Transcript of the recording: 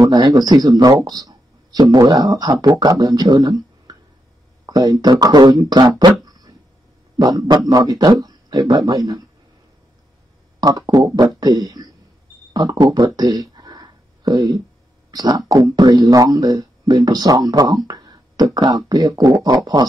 ឯងក៏ស៊ីសំណោកជាមួយអាពួកកាប់ដើមឈើហ្នឹង តែទៅឃើញការពិត បានបិទមកពីទៅហើយបែបហ្នឹង អត់គួរបិទទេ អត់គួរបិទទេ។ ហើយសហគមន៍ព្រៃឡង់ដែលមានប្រសងផងទៅការពារគួរអបអរ។